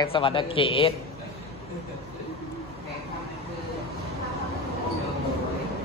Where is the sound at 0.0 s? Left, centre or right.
Centre.